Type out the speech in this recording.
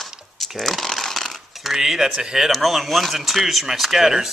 Okay. 3, that's a hit. I'm rolling ones and twos for my scatters.